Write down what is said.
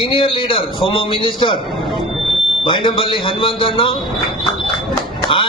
Senior leader, former minister Mynampally Hanumanthanna.